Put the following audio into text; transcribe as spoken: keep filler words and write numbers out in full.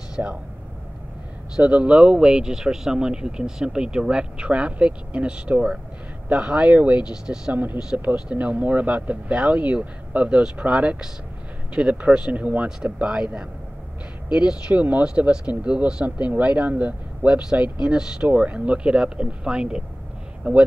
Sell. So the low wages for someone who can simply direct traffic in a store. The higher wages to someone who's supposed to know more about the value of those products to the person who wants to buy them. It is true most of us can Google something right on the website in a store and look it up and find it. And whether